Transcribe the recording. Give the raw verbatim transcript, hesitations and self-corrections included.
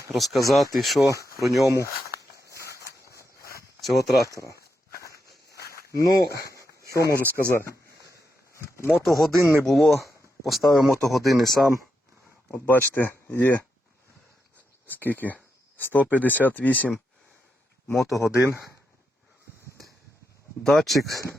Розказати, що про ньому, цього трактора. Ну, що можу сказати? Мотогодин не було, поставив мотогодини сам. От бачите, є скільки? сто п'ятдесят вісім мотогодин. Датчик.